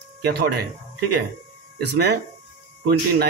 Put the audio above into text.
Cathode है, ठीक है। इसमें 29।